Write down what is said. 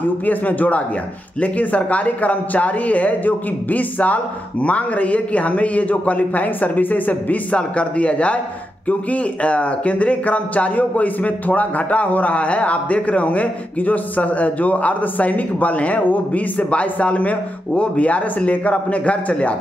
UPS में जोड़ा गया। लेकिन सरकारी कर्मचारी है जो कि 20 साल मांग रही है कि हमें ये जो क्वालिफाइंग सर्विस है इसे 20 साल कर दिया जाए, क्योंकि केंद्रीय कर्मचारियों को इसमें थोड़ा घटा हो रहा है। आप देख रहे होंगे कि जो अर्धसैनिक बल हैं वो 20 से 22 साल में वो VRS लेकर अपने घर चले आते।